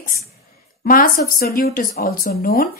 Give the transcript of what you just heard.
Mass of solute is also known.